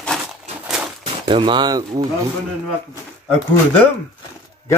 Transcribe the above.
Ya man u Men buni nima qilib ko'rdim.